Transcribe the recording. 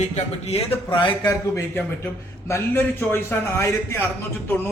ഉപയോഗിക്കാൻ പറ്റും, ഏത് പ്രായക്കാർക്കും ഉപയോഗിക്കാൻ പറ്റും. നല്ലൊരു ചോയ്സാണ്. 1690.